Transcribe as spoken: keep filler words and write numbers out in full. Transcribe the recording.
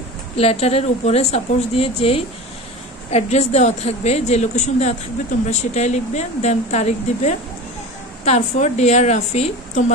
লেটারের উপরে সাপোজ দিয়ে যেই অ্যাড্রেস দেওয়া থাকবে, যে লোকেশন দেওয়া থাকবে, তোমরা সেটাই লিখবে। দেন তারিখ দিবে। তারপর ডিয়ার রাফি, তোমার।